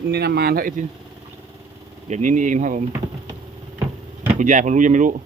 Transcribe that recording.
แนะนำมาครับ FC แบบนี้นี่เองนะครับผม คุณยายผมรู้ยังไม่รู้